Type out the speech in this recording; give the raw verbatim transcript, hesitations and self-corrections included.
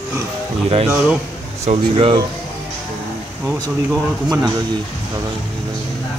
Gì đây? Luôn. Soligo. Ồ, Soligo của mình à? Soligo gì? Soligo.